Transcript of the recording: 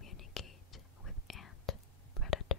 Communicate with ant predators.